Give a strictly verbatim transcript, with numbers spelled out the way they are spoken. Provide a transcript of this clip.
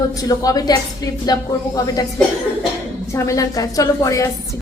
হচ্ছিল কবে tax free fill up করবো, কবে tax free, ঝামেলার কাজ। চলো পরে আসছি।